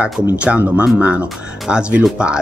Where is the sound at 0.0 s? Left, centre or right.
Centre.